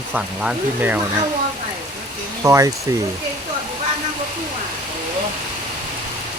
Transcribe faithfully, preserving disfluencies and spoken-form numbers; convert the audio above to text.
สั่งร้านพี่แมวนะ ซอยสี่ เก่งจอดอยู่บ้านนั่งรถตู้อ่ะ